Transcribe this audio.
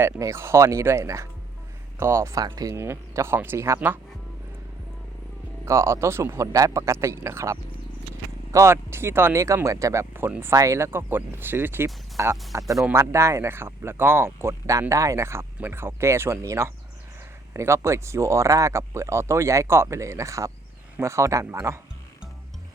ในข้อนี้ด้วยนะ ก็ฝากถึงเจ้าของซีฮับเนาะ ก็ auto สุ่มผลได้ปกตินะครับ ก็ที่ตอนนี้ก็เหมือนจะแบบผลไฟแล้วก็กดซื้อชิปอัตโนมัติได้นะครับ แล้วก็กดดันได้นะครับ เหมือนเขาแก้ส่วนนี้เนาะ อันนี้ก็เปิดคิวออร่ากับเปิด auto ย้ายเกาะไปเลยนะครับ เมื่อเข้าดันมาเนาะ